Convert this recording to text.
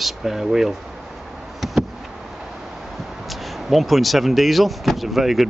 Spare wheel. 1.7 diesel, gives a very good